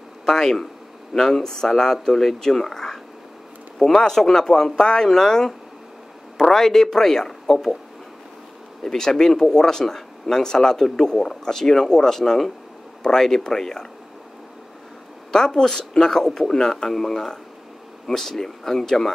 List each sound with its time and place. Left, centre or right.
0.2 s speech: centre
8.8 s speech: centre
15.3 s speech: centre